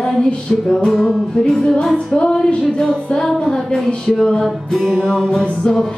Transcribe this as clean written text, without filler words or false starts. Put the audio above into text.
Нищиков призывать, коли ждется пока еще, а ты на мой зов.